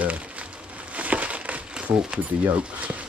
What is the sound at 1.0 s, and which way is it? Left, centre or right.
Crumpling, right.